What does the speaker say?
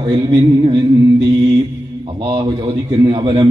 ഇൽമിൻ ഇൻദി. അല്ലാഹു ചോദിക്കുന്നു, അവലം.